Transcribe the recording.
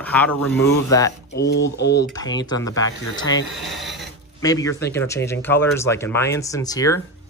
How to remove that old, old paint on the back of your tank. Maybe you're thinking of changing colors, like in my instance here.